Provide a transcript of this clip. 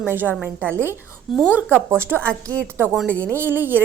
ಮೆಜರ್ಮೆಂಟಲ್ಲಿ 3 ಕಪ್ಪಷ್ಟು ಅಕ್ಕಿ ಹಿಟ್ಟು ತೊಗೊಂಡಿದ್ದೀನಿ. ಇಲ್ಲಿ.